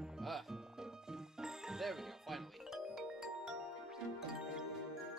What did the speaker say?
There we go, finally.